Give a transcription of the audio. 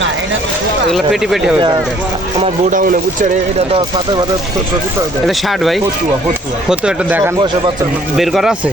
এগুলো পেটি পেটি হবে প্যান্টের। আমার বোর্ডাউনে বুঝছেন, এটা তো পাতে পাতে ছোট। এটা শার্ট ভাই। ফতুয়া, ফতুয়া। কত এটা দেখান। বয়সে বাচ্চার। বের করা আছে।